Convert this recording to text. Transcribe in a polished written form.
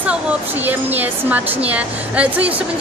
Wesoło, przyjemnie, smacznie. Co jeszcze będzie?